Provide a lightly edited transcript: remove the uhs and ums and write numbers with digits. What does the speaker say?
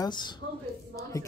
Hey.